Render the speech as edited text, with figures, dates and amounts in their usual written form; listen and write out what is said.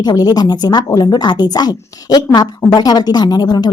ठेवलेले धान्याचे माप ओलांडून आत यायचं आहे. एक माप उंबरठ्यावरती धान्याने भरून ठेवले.